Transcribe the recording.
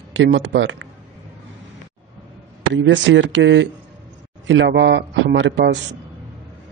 कीमत पर। Previous year के अलावा हमारे पास।